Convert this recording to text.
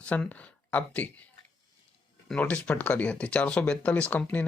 આપતી નોટિસ ફટકારી હતી. 442 કંપનીના.